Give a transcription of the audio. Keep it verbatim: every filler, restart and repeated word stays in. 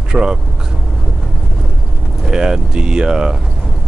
Truck and the uh,